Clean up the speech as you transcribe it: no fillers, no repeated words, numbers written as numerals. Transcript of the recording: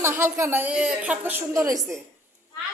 না, হালকা না, এ খাটটা সুন্দর হয়েছে।